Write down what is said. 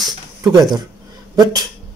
together. But